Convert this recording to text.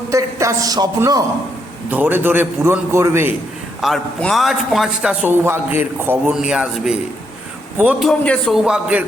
প্রত্যেকটা স্বপ্ন ধরে ধরে পূরণ করবে আর পাঁচটা সৌভাগ্যের খবর নিয়ে আসবে। প্রথম যে সৌভাগ্যের